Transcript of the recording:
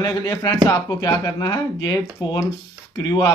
के लिए फ्रेंड्स आपको क्या करना है, ये 4 स्क्रू।